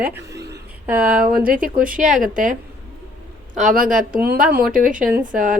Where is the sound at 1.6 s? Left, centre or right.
Right.